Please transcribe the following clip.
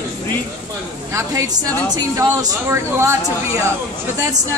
I paid $17 for it in Latvia, but that's not.